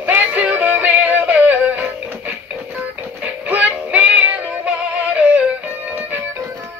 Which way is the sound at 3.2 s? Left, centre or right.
Right.